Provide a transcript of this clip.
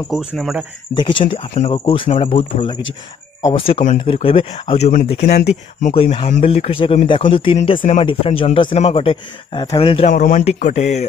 କେଉଁ ସିନେମାଟା ଦେଖିଛନ୍ତି, ଆପଣଙ୍କୁ କେଉଁ ସିନେମାଟା ବହୁତ ଭଲ ଲାଗିଛି, ଅବଶ୍ୟ କମେଣ୍ଟ କରି କହିବେ। ଆଉ ଯେଉଁମାନେ ଦେଖିନାହାନ୍ତି, ମୁଁ କହିବି, ହାମ୍ବଲ୍ ରିକ୍ୱେଷ୍ଟ କହିବି, ଦେଖନ୍ତୁ। ତିନିଟା ସିନେମା ଡିଫରେଣ୍ଟ ଜନର ସିନେମା, ଗୋଟେ family drama romantic, ଗୋଟେ।